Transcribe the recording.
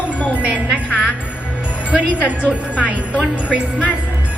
Moment นะคะ เพื่อที่จะจุดไฟต้นคริสต์มาส